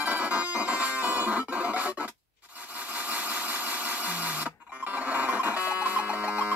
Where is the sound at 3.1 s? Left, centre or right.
Right.